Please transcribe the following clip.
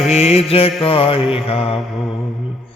যে কয় ইহা ভুল।